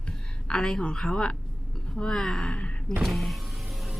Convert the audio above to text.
อะไรของเขาอะเพราะว่ามีแฮ